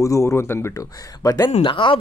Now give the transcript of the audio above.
ಅವರು ಅಂತಂದ್ಬಿಟ್ಟು. But then ನಾವು.